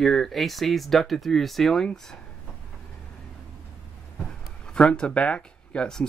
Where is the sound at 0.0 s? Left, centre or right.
Centre.